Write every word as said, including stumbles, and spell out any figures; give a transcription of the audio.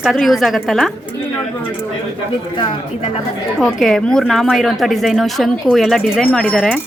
ಆದ್ರೂ ಯೂಸ್ ಆಗುತ್ತಲ್ಲ. ಇಲ್ಲಿ ನೋಡ್ಬೋದು, ವಿತ್ ಇದೆಲ್ಲ ಬರುತ್ತೆ. ಓಕೆ, ಮೂರು ನಾಮ ಇರುವಂಥ ಡಿಸೈನು, ಶಂಕು ಎಲ್ಲ ಡಿಸೈನ್ ಮಾಡಿದ್ದಾರೆ.